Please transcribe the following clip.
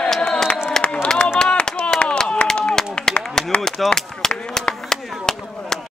Bravo Marco! Minuto.